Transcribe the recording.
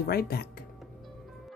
Right back.